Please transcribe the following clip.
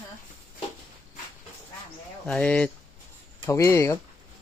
ล้างแล้ว ใส่ทวีครับ